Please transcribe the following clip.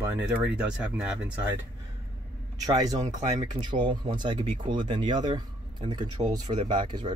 Button. It already does have nav inside. Trizone climate control. One side could be cooler than the other, and the controls for the back is right.